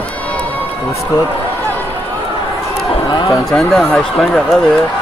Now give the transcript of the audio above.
درست کد. چند چندن؟ 8-5 عقبه.